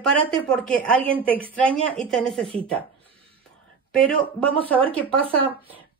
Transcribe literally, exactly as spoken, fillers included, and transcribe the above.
Prepárate porque alguien te extraña y te necesita. Pero vamos a ver qué pasa.